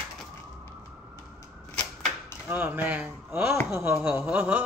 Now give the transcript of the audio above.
Oh man. Oh, ho, ho, ho, ho, ho.